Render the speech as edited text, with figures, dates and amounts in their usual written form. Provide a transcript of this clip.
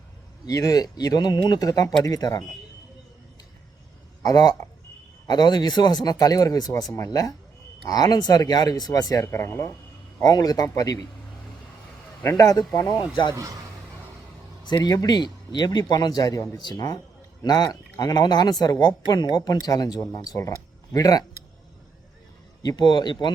இது வந்து மூணுத்துக்கு தான் பதவி தராங்க. அதாவது விசுவாசம்னா தலைவருக்கு விசுவாசமாக இல்லை, ஆனந்த் சாருக்கு யார் விசுவாசியாக இருக்கிறாங்களோ அவங்களுக்கு தான் பதவி. ரெண்டாவது பணம் ஜாதி. சரி, எப்படி பணம் ஜாதி வந்துச்சுன்னா, நான் வந்து ஆனந்த் sir open challenge ஒன்று நான் சொல்கிறேன், விடுறேன். இப்போது வந்து.